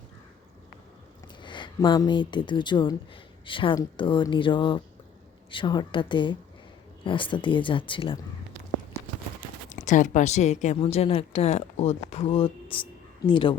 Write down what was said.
মা মেয়েতে দুজন শান্ত নীরব শহরটাতে রাস্তা দিয়ে যাচ্ছিলাম। চারপাশে কেমন যেন একটা অদ্ভুত নীরব।